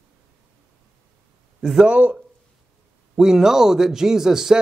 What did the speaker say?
Though we know that Jesus said